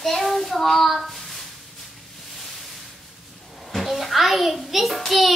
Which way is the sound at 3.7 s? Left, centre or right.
Centre.